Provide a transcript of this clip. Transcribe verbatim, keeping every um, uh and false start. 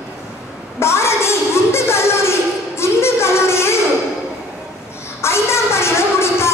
பாரதி இந்து கல்லூரி இந்து கல்லூரியில் ஐந்தாம் படிவம் முடித்தார்.